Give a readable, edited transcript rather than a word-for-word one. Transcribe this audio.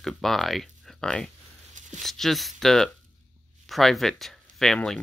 Goodbye. It's just a private family